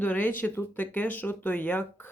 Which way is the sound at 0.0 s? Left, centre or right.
Left.